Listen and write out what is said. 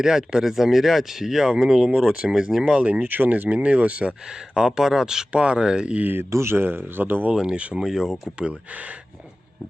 Перезамірять. Я в минулому році ми знімали, нічого не змінилося. Апарат шпаре, і дуже задоволений, що ми його купили.